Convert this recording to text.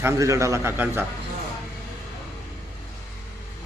छान रिझल्ट आला काकांचा.